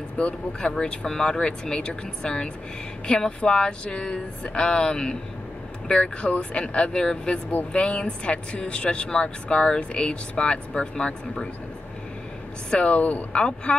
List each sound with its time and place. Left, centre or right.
0.2 s speech: left
12.7 s speech: left
13.3 s speech: left